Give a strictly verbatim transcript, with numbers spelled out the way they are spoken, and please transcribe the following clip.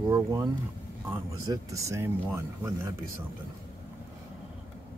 One on, was it the same one? Wouldn't that be something?